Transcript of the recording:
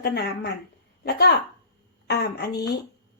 ก็น้ำมัน แล้วก็ อันนี้